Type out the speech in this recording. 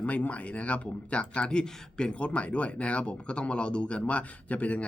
ใหม่ๆนะครับผมจากการที่เปลี่ยนโค้ชใหม่ด้วยนะครับผมก็ต้องมารอดูกันว่าจะเป็นยังไง